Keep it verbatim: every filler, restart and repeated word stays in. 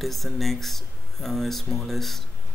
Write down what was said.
Is the next uh, smallest?